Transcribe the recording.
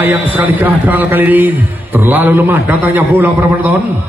Yang sekali gagal kali ini, terlalu lemah datangnya bola para penonton.